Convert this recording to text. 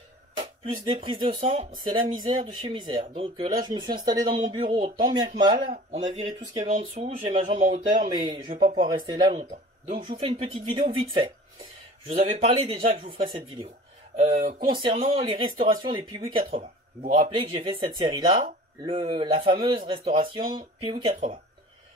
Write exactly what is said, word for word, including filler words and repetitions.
Plus des prises de sang, c'est la misère de chez misère. Donc euh, là, je me suis installé dans mon bureau tant bien que mal. On a viré tout ce qu'il y avait en dessous. J'ai ma jambe en hauteur, mais je vais pas pouvoir rester là longtemps. Donc je vous fais une petite vidéo vite fait. Je vous avais parlé déjà que je vous ferais cette vidéo. Euh, concernant les restaurations des Pee-wee quatre-vingts. Vous vous rappelez que j'ai fait cette série-là, le, la fameuse restauration Pee-wee quatre-vingts.